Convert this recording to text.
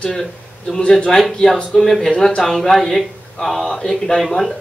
जो मुझे ज्वाइन किया उसको मैं भेजना चाहूँगा एक डायमंड।